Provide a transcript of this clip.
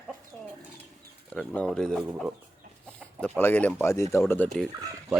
ரெண்டுனா ஒரு இது இருக்குது ப்ரோ. இந்த பலகையிலையும் பாதி தவிட தட்டி.